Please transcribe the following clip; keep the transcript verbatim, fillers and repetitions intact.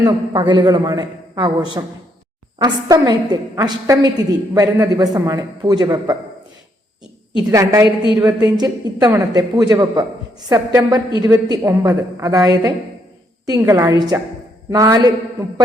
പകലുകളുമാണ് ആഘോഷം. അസ്തമയത്തിൽ അഷ്ടമി തിഥി വരുന്ന ദിവസമാണ് പൂജവെപ്പ്. ഇത് രണ്ടായിരത്തി ഇരുപത്തിയഞ്ചിൽ ഇത്തവണത്തെ പൂജവെപ്പ് സെപ്റ്റംബർ ഇരുപത്തി ഒമ്പത്, അതായത് തിങ്കളാഴ്ച നാല് മുപ്പത്.